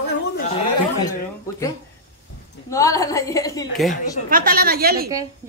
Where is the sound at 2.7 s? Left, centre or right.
Centre.